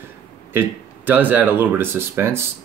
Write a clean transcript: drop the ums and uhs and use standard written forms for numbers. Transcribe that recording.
It does add a little bit of suspense.